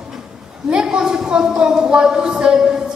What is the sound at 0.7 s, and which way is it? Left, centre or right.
A woman's voice, centre.